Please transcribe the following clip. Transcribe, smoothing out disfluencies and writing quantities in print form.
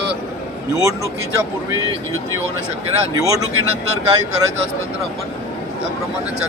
निवडणुकीच्या पूर्वी युती होणं शक्य नाही. निवडणुकीनंतर काय करायचं असलं तर आपण त्याप्रमाणे चर्चा.